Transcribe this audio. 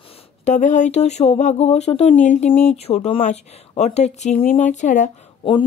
তবে হয়তো সৌভাগ্যবশত নীলতিমি ছোট মাছ অর্থাৎ চিংড়ি মাছ ছাড়া অন্য।